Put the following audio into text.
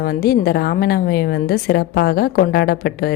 வந்து இந்த ராமநவமி வந்து சிறப்பாக கொண்டாடப்பட்டு.